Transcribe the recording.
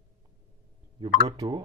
You go to